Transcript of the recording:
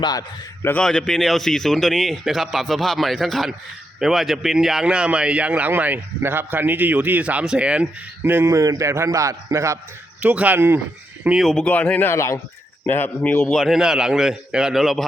บาท แล้วก็จะเป็น L40 ตัวนี้นะครับ ปรับสภาพใหม่ทั้งคัน ไม่ว่าจะเป็นยางหน้าใหม่ยางหลังใหม่นะครับ คันนี้จะอยู่ที่ 318,000 บาทนะครับ ทุกคันมีอุปกรณ์ให้หน้าหลังนะครับ มีอุปกรณ์ให้หน้าหลังเลยนะครับเดี๋ยวเราพา